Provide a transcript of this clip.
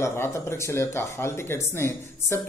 రాత పరీక్షల యొక్క హాల్ టికెట్స్ని సెప్టెంబర్